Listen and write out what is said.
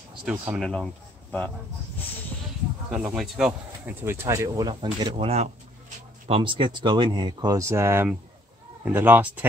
Still coming along, but got a long way to go until we tidy it all up and get it all out. But I'm scared to go in here because in the last 10